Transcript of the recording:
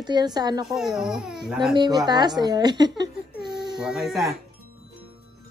Ito yan sa ano ko, eh, oh. Lakad, kuha, Namimitas, eh. Kuha ka isa.